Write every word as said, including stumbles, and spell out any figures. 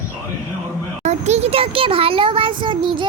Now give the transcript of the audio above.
টিকটককে ভালোবাসো নিজের।